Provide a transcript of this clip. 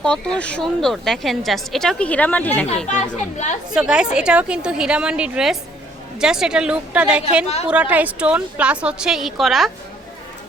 কত সুন্দর দেখেন জাস্ট। এটাও কি হীরামান্ডি নাকি? সো গাইস, এটাও কিন্তু হীরামান্ডি ড্রেস। জাস্ট এটা লুকটা দেখেন, পুরাটা স্টোন প্লাস হচ্ছে ই করা।